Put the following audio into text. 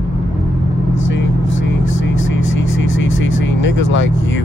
See, niggas like you.